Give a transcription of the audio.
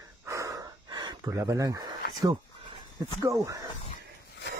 Pero laban lang. Let's go. Let's go.